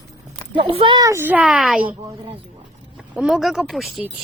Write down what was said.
No uważaj! Bo od razu. Bo mogę go puścić.